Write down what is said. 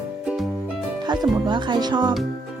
ถ้าสมมติว่าใครชอบ